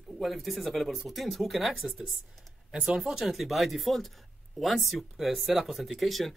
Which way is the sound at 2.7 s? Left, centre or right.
Centre.